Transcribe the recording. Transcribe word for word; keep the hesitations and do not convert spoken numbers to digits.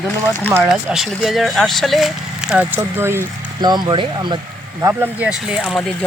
ধন্যবাদ মহারাজ। আসলে দুই হাজার আট সালে চোদ্দোই নভেম্বরে আমরা ভাবলাম যে আসলে আমাদের।